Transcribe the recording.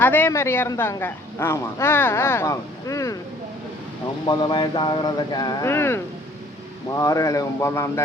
அதே மாதிரி இறந்தாங்க. ஆமாம். ஆ ஆ. 9 வயசு ஆகிறதுக்கு மார்கழி 9ஆம்.